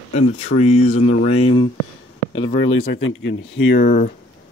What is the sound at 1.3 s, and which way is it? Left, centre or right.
Speech, left.